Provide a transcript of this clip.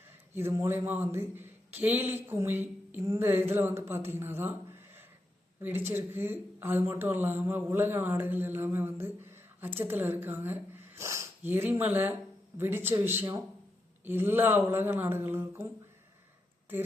இது மூலயமா வந்து கெய்லி குமிழி இந்த இதில் வந்து பார்த்திங்கன்னா தான் வெடிச்சிருக்கு. அது மட்டும் இல்லாமல் உலக நாடுகள் எல்லாமே வந்து அச்சத்தில் இருக்காங்க. எரிமலை வெடித்த விஷயம் எல்லா உலக நாடுகளுக்கும்.